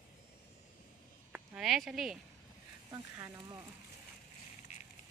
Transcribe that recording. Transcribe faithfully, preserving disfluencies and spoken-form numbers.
Nó đấy Charlie bằng khá nó mọ.